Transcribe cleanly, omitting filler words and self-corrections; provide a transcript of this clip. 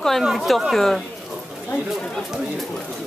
Quand même, Victor, que...